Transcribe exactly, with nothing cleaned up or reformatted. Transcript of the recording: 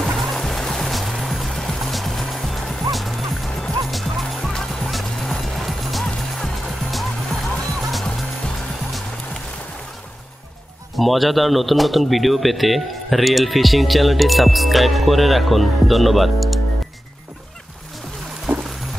মজাদার নতুন নতুন ভিডিও পেতে রিয়েল ফিশিং চ্যানেলটি সাবস্ক্রাইব করে রাখুন। ধন্যবাদ।